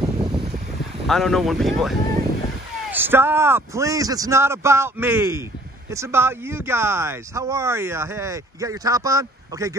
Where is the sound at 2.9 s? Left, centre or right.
Centre.